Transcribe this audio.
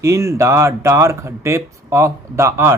In the dark depths of the earth.